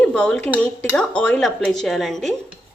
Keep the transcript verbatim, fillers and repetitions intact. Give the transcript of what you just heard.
బౌల్కి నీట్గా oil apply చేయాలండి.